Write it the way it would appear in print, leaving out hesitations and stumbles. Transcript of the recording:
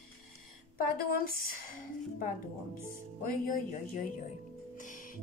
Padoms, padoms. Oi, oi, oi, oi, oi.